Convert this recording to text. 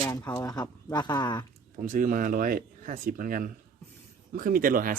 แบรนด์เพานะครับ ราคา ผมซื้อมา150เหมือนกัน มันคือมีแต่150